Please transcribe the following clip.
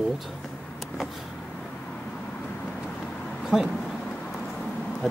Clean.